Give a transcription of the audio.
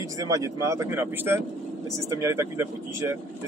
S dvěma dětma, tak mi napište, jestli jste měli takovýhle potíže.